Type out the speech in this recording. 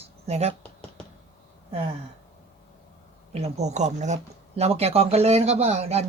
นะครับ เป็นลำโพงคอมนะครับ เรามาแกะกล่องกันเลยนะครับว่าด้าน